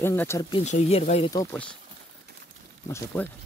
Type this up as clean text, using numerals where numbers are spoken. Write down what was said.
Venga a echar pienso y hierba y de todo, pues no se puede.